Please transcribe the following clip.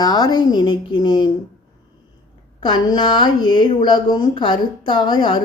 யாரை நினைக்கினேன்? கண்ணாய் ஏழுலகும் கருத்தாய்.